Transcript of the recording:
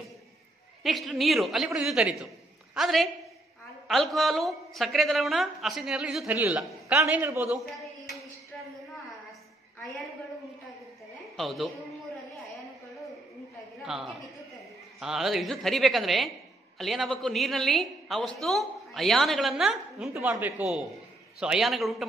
Next ನೀರು, ಅಲ್ಲಿ ಕೂಡ ವಿದ್ಯುತ್ ಹರಿತು. ಆದರೆ ಆಲ್ಕೋಹಾಲು, ಸಕ್ಕರೆ ದ್ರಾವಣ, ಹಸಿ ನೀರಲ್ಲಿ ವಿದ್ಯುತ್ ಹರಿಲಿಲ್ಲ. ಕಾರಣ ಏನಿರ್ಬೋದು? ಸರ್, ಇಷ್ಟರಲ್ಲೂ ಅಯಾನುಗಳು ಉಂಟಾಗಿರ್ತವೆ. ಹೌದು. ಇವು ಮೂರಲ್ಲಿ ಅಯಾನುಗಳು ಉಂಟಾಗಿಲ್ಲ, ಅದಕ್ಕೆ ವಿದ್ಯುತ್ ಹರಿಯುತ್ತೆ. ಹಾಗಾದ್ರೆ ವಿದ್ಯುತ್ ಹರಿಬೇಕಂದ್ರೆ ಅಲ್ಲಿ ಏನಾಗಬೇಕು? ನೀರಿನಲ್ಲಿ ಆ ವಸ್ತು ಅಯಾನುಗಳನ್ನ ಉಂಟು ಮಾಡಬೇಕು. ಸೊ ಅಯಾನುಗಳು ಉಂಟು.